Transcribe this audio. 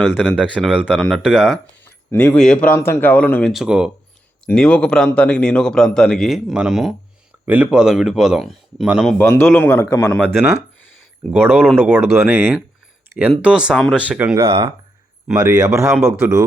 వెళ్తే నేను దక్షిణ వెళ్తాను అన్నట్టుగా నీకు ఏ ప్రాంతం కావాలో నువ్వు ఎంచుకో. నీవు ఒక ప్రాంతానికి, నేను ఒక ప్రాంతానికి మనము వెళ్ళిపోదాం, విడిపోదాం. మనము బంధువులము కనుక మన మధ్యన గొడవలు ఉండకూడదు అని ఎంతో సామరస్యకంగా మరి అబ్రహాం భక్తుడు.